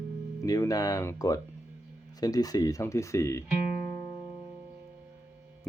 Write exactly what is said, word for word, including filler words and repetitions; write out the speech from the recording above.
นิ้วนางกด เส้นที่ สี่ ช่องที่ สี่